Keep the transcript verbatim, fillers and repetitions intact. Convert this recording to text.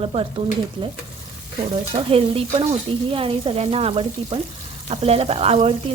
परतून घेतलं आहे थोडंसं. हेल्दी पण होती ही आणि सगळ्यांना आवडती पण, आपल्याला आवडती.